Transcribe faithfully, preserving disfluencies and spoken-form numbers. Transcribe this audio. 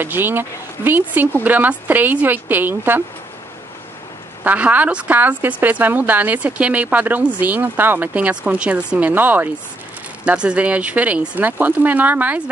Vinte e cinco gramas, três e oitenta. Tá raros os casos que esse preço vai mudar. Nesse aqui é meio padrãozinho, tá? Ó, mas tem as continhas assim menores. Dá pra vocês verem a diferença, né? Quanto menor, mais